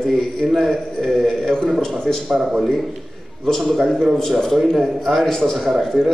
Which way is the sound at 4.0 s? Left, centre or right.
Centre.